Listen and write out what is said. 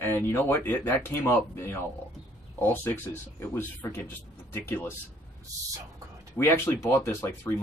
And you know what? That came up, you know, all sixes. It was freaking just ridiculous. So good. We actually bought this like 3